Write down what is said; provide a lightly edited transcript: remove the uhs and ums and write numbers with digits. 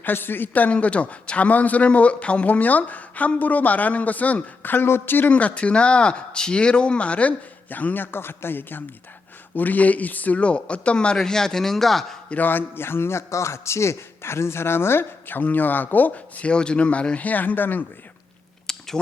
할 수 있다는 거죠. 잠언서를 보면 함부로 말하는 것은 칼로 찌름 같으나 지혜로운 말은 양약과 같다 얘기합니다. 우리의 입술로 어떤 말을 해야 되는가? 이러한 양약과 같이 다른 사람을 격려하고 세워주는 말을 해야 한다는 거예요.